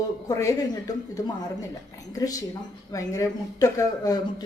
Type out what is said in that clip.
കുറേ കഴിഞ്ഞിട്ടും ഇത് മാറുന്നില്ല. ഭയങ്കര ക്ഷീണം, ഭയങ്കര മുട്ടൊക്കെ.